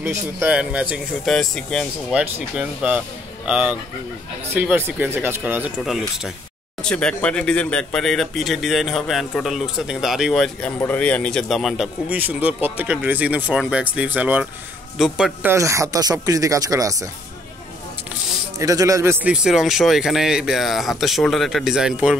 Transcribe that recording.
Blue সুতা and matching সুতায় sequence, white sequence বা সিলভার সিকোয়েন্সে কাজ করা আছে টোটাল লুকসটায়। হচ্ছে ব্যাক পার্টের ডিজাইন, ব্যাক পার্টে এটা পিঠের ডিজাইন হবে অ্যান্ড টোটাল লুকসটা কিন্তু আরি হোয়াইট এমব্রয়ডারি আর নিচের দামানটা খুবই সুন্দর। প্রত্যেকটা ড্রেসই কিন্তু front, back, sleeve, salwar, dupatta, হাতা সব কিছু দিয়ে কাজ করা আছে। এটা চলে আসবে স্লিভসের অংশ, এখানে হাতের শোল্ডার একটা ডিজাইন পড়বে।